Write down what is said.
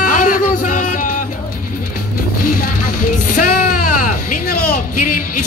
ありがとうございました。さあ、みんなもキリン。